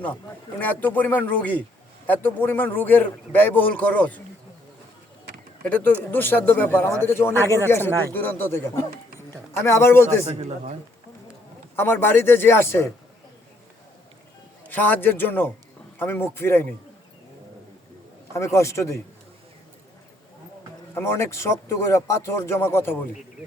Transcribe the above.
না, কারণ এত পরিমাণ রোগী, এত পরিমাণ রোগের ব্যয়বহুল খরচ, এটা তো দুঃসাধ্য ব্যাপার। আমাদের কাছে অনেক রোগী আসে দূর দূরান্ত থেকে। আমি আবার বলতেছি, আমার বাড়িতে যে আসে সাহায্যের জন্য আমি মুখ ফিরাইনি, আমি কষ্ট দিই, আমি অনেক শক্ত করে পাথর জমা কথা বলি।